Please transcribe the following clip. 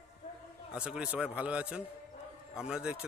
আশা করি সবাই ভালো আছেন। আপনারা দেখছেন।